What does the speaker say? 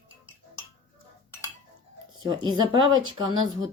Все, і заправочка у нас готова.